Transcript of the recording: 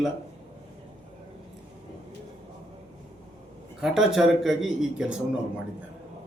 ಕಾಟಾಚಾರಕ್ಕಾಗಿ ಈ ಕೆಲಸವನ್ನು ಅವರು ಮಾಡಿದ್ದಾರೆ.